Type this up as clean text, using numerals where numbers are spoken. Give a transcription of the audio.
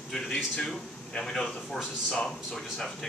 Due to these two, and we know that the forces sum, so we just have to take